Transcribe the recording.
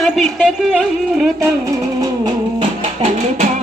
బిడ్డకు అమృతం. తల్లి.